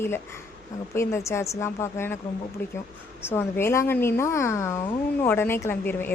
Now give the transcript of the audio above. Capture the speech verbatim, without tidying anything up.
அங்கே போய் இந்த சர்ச்லாம் பார்க்க எனக்கு ரொம்ப பிடிக்கும். ஸோ அந்த வேளாங்கண்ணின்னா உடனே கிளம்பிடுவேன்.